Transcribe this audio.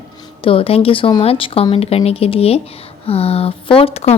तो thank you so much comment करने के लिए। फोर्थ।